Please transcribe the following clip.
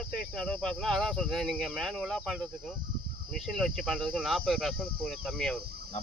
Size நடவு பார்த்தோன்னா அதான் சொல்கிறேன், நீங்கள் மேனுவலாக பண்ணுறதுக்கும் மிஷினில் வச்சு பண்ணுறதுக்கும் 40% கம்மியாக வரும்.